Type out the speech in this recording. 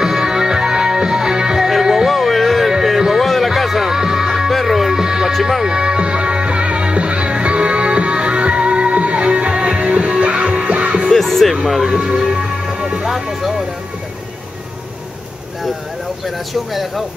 El guaguao, el guaguao de la casa, el perro, el guachimán. Ese madre que soy. Estamos flacos ahora. La operación me ha dejado.